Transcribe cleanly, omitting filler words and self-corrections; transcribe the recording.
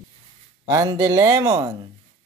Pandelemon.